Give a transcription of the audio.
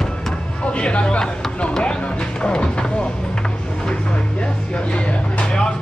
Oh shit, I fell. No, no, no. Oh, fuck. It's like, yes, yeah. Yeah.